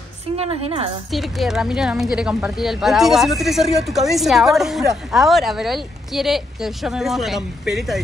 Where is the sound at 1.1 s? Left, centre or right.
Centre.